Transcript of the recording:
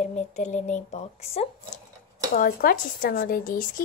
Metterle nei box. Poi qua ci stanno dei dischi.